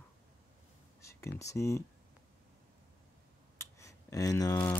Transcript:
As you can see, and